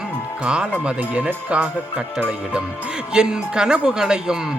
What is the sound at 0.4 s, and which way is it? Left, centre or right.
Speech, centre.